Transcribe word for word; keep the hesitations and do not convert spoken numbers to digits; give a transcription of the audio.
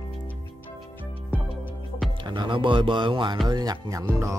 Thành ra nó bơi bơi ở ngoài nó nhặt nhạnh đồ.